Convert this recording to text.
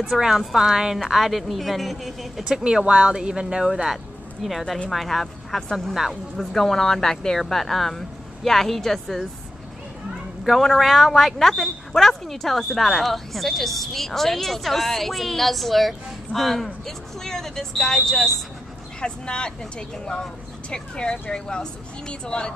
Around fine. I didn't even, it took me a while to even know that, you know, that he might have something that was going on back there. But yeah, he just is going around like nothing. What else can you tell us about him? Oh, he's such a sweet, gentle guy. He's so sweet. He's a nuzzler. It's clear that this guy just has not been taken care of very well, so he needs a lot of